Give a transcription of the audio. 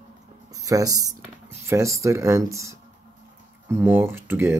Faster and more together.